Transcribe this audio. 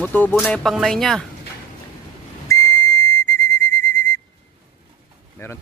Tumutubo na yung pangnay niya. Meron.